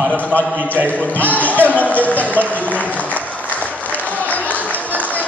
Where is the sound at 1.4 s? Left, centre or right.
Left.